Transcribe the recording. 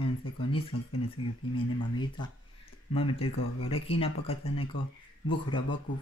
Nic konkretnego w filmie nie ma miejsca. Mamy tylko rekina pokazanego, dwóch roboków.